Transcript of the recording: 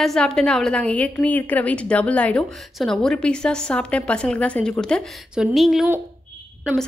சாப்பிட்டேன்னா அவ்வளோதாங்க, ஏற்கனவே இருக்கிற வெயிட் டபுள் ஆகிடும். ஸோ நான் ஒரு பீஸ் தான் சாப்பிட்டேன், பசங்களுக்கு தான் செஞ்சு கொடுத்தேன். ஸோ நீங்களும் நம்ம.